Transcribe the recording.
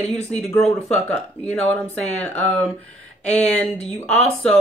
You just need to grow the fuck up. You know what I'm saying? And you also